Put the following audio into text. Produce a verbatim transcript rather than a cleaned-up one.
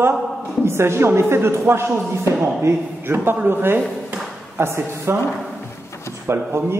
Il s'agit en effet de trois choses différentes et je parlerai à cette fin, je ne suis pas le premier,